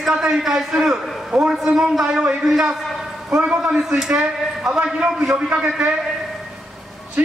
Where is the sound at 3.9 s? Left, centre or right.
Centre.